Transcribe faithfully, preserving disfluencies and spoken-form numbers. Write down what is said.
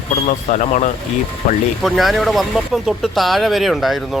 പ്പെടുന്ന സ്ഥലമാണ് ഈ പള്ളി. ഇപ്പോൾ ഞാനിവിടെ വന്നപ്പം തൊട്ട് താഴെ വരെ ഉണ്ടായിരുന്നു.